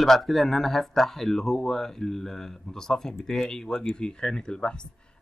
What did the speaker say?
اللي بعد كده ان أنا هفتح اللي هو المتصفح بتاعي واجي في خانة البحث.